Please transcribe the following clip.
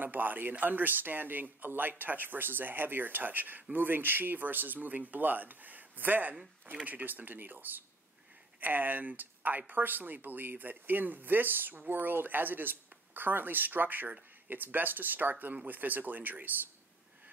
A body and understanding a light touch versus a heavier touch, moving chi versus moving blood, then you introduce them to needles. And I personally believe that in this world, as it is currently structured, it's best to start them with physical injuries.